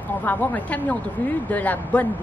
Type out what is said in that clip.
On va avoir un camion de rue de la bonne bouffe.